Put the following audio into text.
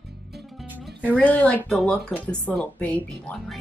I really like the look of this little baby one right